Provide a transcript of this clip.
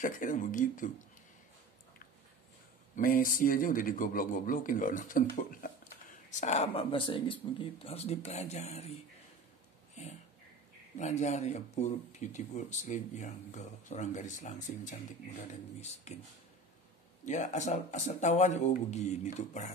Kira-kira begitu. Messi aja udah digoblok-goblokin kalau nonton bola. Sama bahasa Inggris begitu, harus dipelajari. Ya. Pelajari a poor, beautiful, slim young girl, seorang gadis langsing, cantik, muda dan miskin. Ya asal asal tahu aja, oh begini tuh.